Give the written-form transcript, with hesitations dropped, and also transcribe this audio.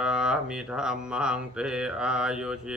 Dhammaṃ te āyu